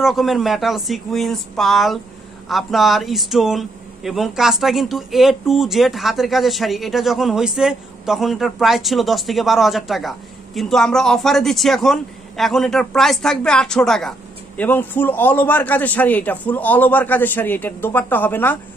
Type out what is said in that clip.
রকমের metal, sequence, pearl, আপনার stone, এবং কাজটা কিন্তু A to Z হাতের কাজের শাড়ি। এটা যখন হয়েছে তখন এটার প্রাইস ছিল 10 থেকে 12 হাজার টাকা, কিন্তু আমরা অফারে দিচ্ছি এখন। এখন এটার প্রাইস থাকবে 800 টাকা এবং ফুল অল ওভার কাজের শাড়ি। এটা ফুল অল ওভার কাজের শাড়ি, এটার দোপাট্টা হবে না।